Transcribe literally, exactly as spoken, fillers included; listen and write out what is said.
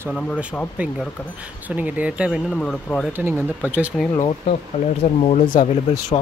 So நம்மளோட shop இங்கே இருக்குது. ஸோ நீங்கள் டேரெக்டாக வேணும் நம்மளோட ப்ராடக்ட்டை நீங்கள் வந்து பர்ச்சேஸ் பண்ணி lot of colours and models available stock.